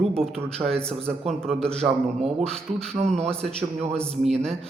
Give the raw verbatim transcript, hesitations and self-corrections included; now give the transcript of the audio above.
Грубо втручається в закон про державну мову, штучно вносячи в нього зміни.